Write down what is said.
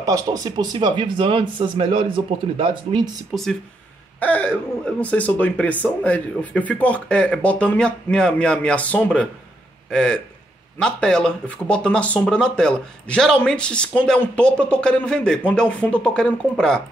Pastor, se possível, avisa antes as melhores oportunidades do índice, se possível. Eu não sei se eu dou impressão, né? Eu fico botando minha sombra na tela. Eu fico botando a sombra na tela. Geralmente, quando é um topo, eu tô querendo vender. Quando é um fundo, eu tô querendo comprar.